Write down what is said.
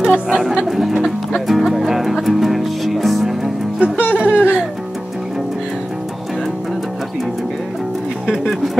Out of my head, out of my head, she said. Not in front of the puppies, okay?